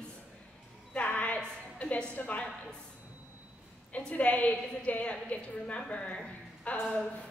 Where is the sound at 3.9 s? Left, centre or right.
Left.